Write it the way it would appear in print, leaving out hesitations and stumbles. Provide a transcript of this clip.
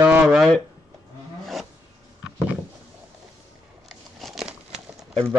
All right. Everybody.